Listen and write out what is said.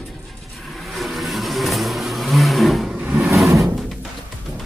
(no speech)